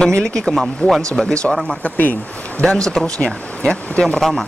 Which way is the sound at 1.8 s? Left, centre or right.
Left.